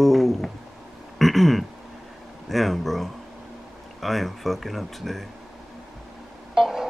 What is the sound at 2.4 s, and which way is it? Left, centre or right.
A man's voice, centre.